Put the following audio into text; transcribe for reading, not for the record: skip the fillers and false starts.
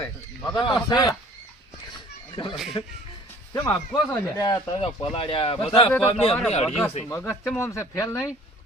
મગજ તો છે. કેમ આપકો છો લ્યા? અલ્યા, તમે તો પલાળ્યા. બધા કોમની હમણી અડિયું છે. મગજ ચેમ આમ છે, ફેલ નહીં?